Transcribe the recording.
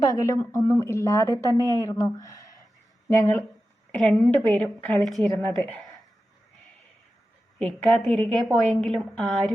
പകലും ഒന്നും ഇല്ലാതെ തന്നെയായിരുന്നു ഞങ്ങൾ രണ്ടുപേരും കളിച്ചിരുന്നത്. ഇക്ക തിരികെ പോയെങ്കിലും ആരും.